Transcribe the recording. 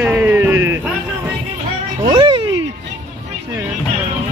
Ui.